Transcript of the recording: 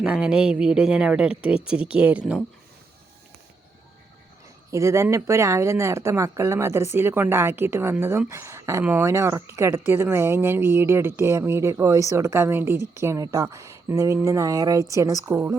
അങ്ങനെ ഈ വീഡിയോ ഞാൻ അവിടെ എടുത്ത് വെച്ചിരിക്കുകയായിരുന്നു. ഇത് തന്നെ ഇപ്പോൾ രാവിലെ നേരത്തെ മക്കളുടെ മദ്രസയിൽ കൊണ്ടാക്കിയിട്ട് വന്നതും മോനെ ഉറക്കി കിടത്തിയതും വേഗം ഞാൻ വീഡിയോ എഡിറ്റ് ചെയ്യാൻ, വീഡിയോ വോയിസ് കൊടുക്കാൻ വേണ്ടി ഇരിക്കുകയാണ് കേട്ടോ. ഇന്ന് പിന്നെ ഞായറാഴ്ചയാണ്, സ്കൂൾ.